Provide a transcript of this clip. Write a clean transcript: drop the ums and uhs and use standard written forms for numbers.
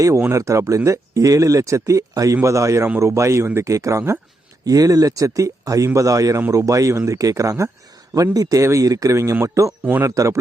Owner தரப்புலேருந்து 7,50,000 ரூபாய் வந்து கேட்குறாங்க. 7,50,000 ரூபாய் வந்து கேட்குறாங்க. வண்டி தேவை இருக்கிறவங்க மட்டும் ஓனர் தரப்புல.